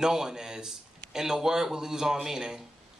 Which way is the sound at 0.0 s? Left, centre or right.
Centre.